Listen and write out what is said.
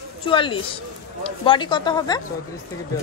44। Body কত হবে? 34 থেকে।